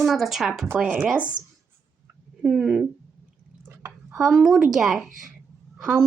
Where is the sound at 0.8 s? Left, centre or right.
Right.